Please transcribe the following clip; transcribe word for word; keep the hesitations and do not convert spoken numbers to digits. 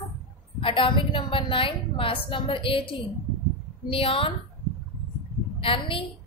Atomic number nine, mass number eighteen. Neon, N E.